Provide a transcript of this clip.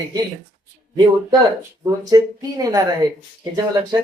देखील हे उत्तर 203 येणार आहे. याच्यावर लक्षात.